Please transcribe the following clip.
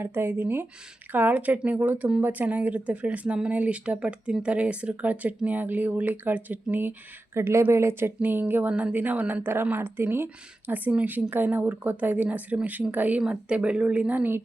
ಮಾಡ್ತಾಯಿದ್ದೀನಿ. ಕಾಳು ಚಟ್ನಿಗಳು ತುಂಬ ಚೆನ್ನಾಗಿರುತ್ತೆ ಫ್ರೆಂಡ್ಸ್. ನಮ್ಮ ಮನೇಲಿ ಇಷ್ಟಪಟ್ಟು ತಿಂತಾರೆ. ಹೆಸ್ರು ಕಾಳು ಚಟ್ನಿ ಆಗಲಿ, ಹುರುಳಿಕಾಳು ಚಟ್ನಿ, ಕಡಲೆಬೇಳೆ ಚಟ್ನಿ, ಹಿಂಗೆ ಒಂದೊಂದು ದಿನ ಒಂದೊಂದು ಥರ ಮಾಡ್ತೀನಿ. ಹಸಿಮೆಣ್ಸಿನ್ಕಾಯಿನ ಹುರ್ಕೋತಾ ಇದ್ದೀನಿ. ಹಸಿರು ಮೆಣಸಿನ್ಕಾಯಿ ಮತ್ತು ಬೆಳ್ಳುಳ್ಳಿನ.